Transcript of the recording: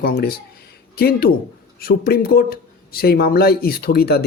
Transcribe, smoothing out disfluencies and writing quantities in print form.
কংগ্রেস। কিন্তু supreme court সেই মামলায় স্থগিতাদেশ।